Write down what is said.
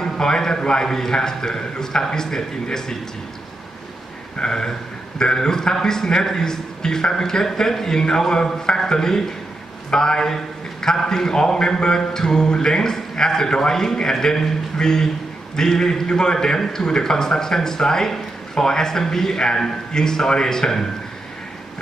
Point that why we have the rooftop business in SCG. The rooftop business is prefabricated in our factory by cutting all members to length as a drawing, and then we deliver them to the construction site for assembly and installation.